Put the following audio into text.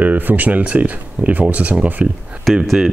Funktionalitet i forhold til scenografi. Det,